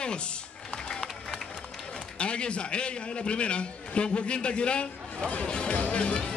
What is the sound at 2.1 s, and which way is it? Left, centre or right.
A man's voice, left.